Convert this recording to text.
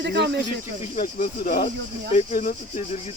Kalmaya şey Çıkış bak nasıl rahat. Efe nasıl tedirgin.